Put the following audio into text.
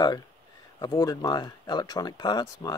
I've ordered my electronic parts, my